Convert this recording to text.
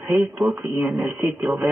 Facebook y en el sitio.